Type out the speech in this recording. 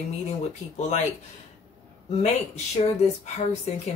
Meeting with people, like, make sure this person can